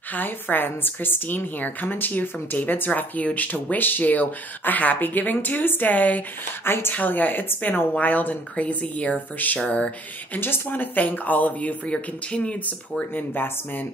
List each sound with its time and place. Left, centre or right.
0.1 s a woman's voice: left
6.6 s a woman's voice: left
7.0 s speech: left
10.4 s speech: left; by 12.7 s centre
13.1 s a woman's voice: left